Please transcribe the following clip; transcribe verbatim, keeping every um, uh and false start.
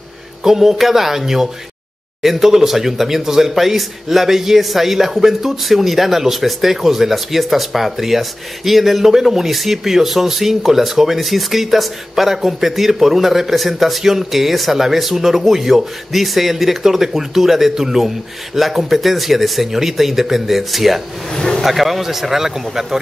Como cada año, en todos los ayuntamientos del país, la belleza y la juventud se unirán a los festejos de las fiestas patrias. Y en el noveno municipio son cinco las jóvenes inscritas para competir por una representación que es a la vez un orgullo, dice el director de Cultura de Tulum, la competencia de Señorita Independencia. Acabamos de cerrar la convocatoria.